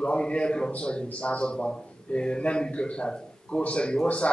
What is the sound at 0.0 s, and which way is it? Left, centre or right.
A man's voice, left.